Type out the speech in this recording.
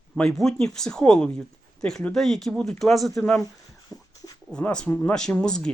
Майбутніх психологів, тих людей, які будуть лазити нам в наші мозги.